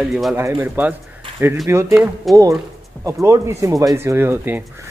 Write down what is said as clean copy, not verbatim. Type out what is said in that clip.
ये वाला है मेरे पास, एडिट भी होते हैं और अपलोड भी इसी मोबाइल से हुए होते हैं।